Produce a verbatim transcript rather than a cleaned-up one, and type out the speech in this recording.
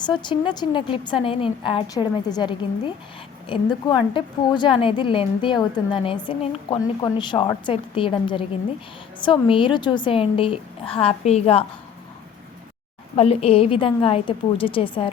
So చిన్న చిన్న clips అనేవి నేను యాడ్ చేయడం అయితే జరిగింది. ఎందుకు అంటే పూజ అనేది లెంతీ అవుతుందనేసి నేను కొన్ని కొన్ని షార్ట్స్ అయితే తీయడం జరిగింది. సో మీరు చూసేయండి హ్యాపీగా వాళ్ళు ఏ విధంగా అయితే పూజ చేశారు.